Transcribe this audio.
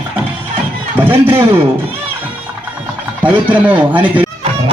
భజంత్రీలు పవిత్రము అని.